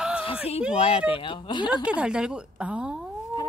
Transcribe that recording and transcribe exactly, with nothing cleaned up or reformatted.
자세히 보아야 돼요. 이렇게 달달고, 아.